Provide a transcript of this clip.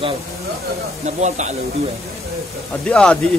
Na bol ta lou diu e. Adi, adi.